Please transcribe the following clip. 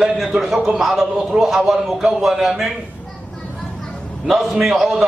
لجنة الحكم على الأطروحة والمكونة من نظمي عودة.